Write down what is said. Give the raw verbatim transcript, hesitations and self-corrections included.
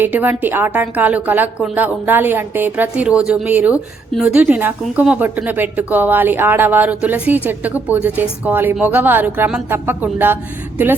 ఎటువంటి ఆటంకాలు కలగకుండా ఉండాలి అంటే ప్రతిరోజు మీరు నుదుటిన కుంకుమ బొట్టును పెట్టుకోవాలి. ఆడవారు తులసి చెట్టుకు పూజ చేసుకోవాలి. మగవారు క్రమం తప్పకుండా తులసి.